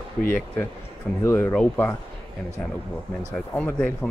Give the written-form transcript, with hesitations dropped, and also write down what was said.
Projecten van heel Europa. En er zijn ook nog wat mensen uit andere delen van